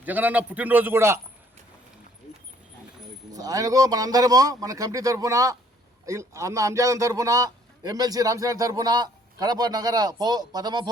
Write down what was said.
జగనన్న పుట్టినరోజు కూడా ఆయనకు మనందరము మన కమిటీ తరఫున, అన్న అంజాదం తరఫున, ఎమ్మెల్సీ రామచంద్ర తరఫున, కడప నగర పదమ.